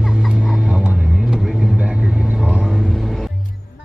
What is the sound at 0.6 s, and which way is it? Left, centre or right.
Vehicle, right.